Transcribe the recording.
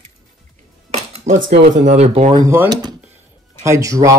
Let's go with another boring one. Hydraulic.